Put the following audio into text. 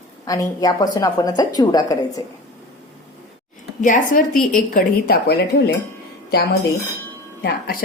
आणि यापासून आपण आता चिवडा करायचा आहे. गॅसवरती एक कढई तापवायला ठेवले, त्यामध्ये ह्या अशा.